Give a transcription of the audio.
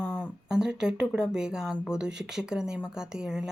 ಅಂದರೆ ಟೆಟ್ಟು ಕೂಡ ಬೇಗ ಆಗ್ಬೋದು. ಶಿಕ್ಷಕರ ನೇಮಕಾತಿ ಎಲ್ಲ.